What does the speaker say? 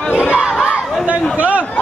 आतंक।